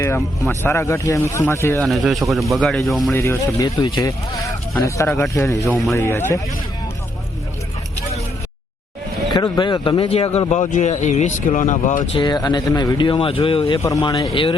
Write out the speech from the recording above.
આમાં સારા ગાંઠિયા મિક્સમાં છે અને જોઈ શકો છો, બગાડે જોવા મળી રહ્યો છે, બેતુય છે અને સારા ગાંઠિયાની જોવા મળી રહ્યા છે. ખેડૂત ભાઈઓ, તમે જે આગળ ભાવ જોયા એ 20 કિલોના ભાવ છે અને તમે વિડીયોમાં જોયું એ પ્રમાણે એવરેજ.